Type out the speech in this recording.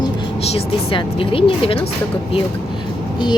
62 гривні 90 копійок. І